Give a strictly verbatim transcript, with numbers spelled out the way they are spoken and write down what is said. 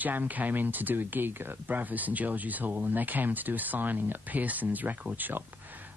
Jam came in to do a gig at Bradford Saint George's Hall, and they came to do a signing at Pearson's record shop.